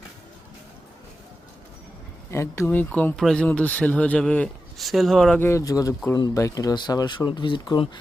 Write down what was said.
একদমই কম প্রাইসের মধ্যে সেল হয়ে যাবে। সেল হওয়ার আগে যোগাযোগ করুন, bike network Savar showroom visit করুন।